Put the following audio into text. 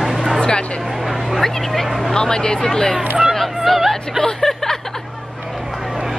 Scratch it. All my days with Liz turn out so magical.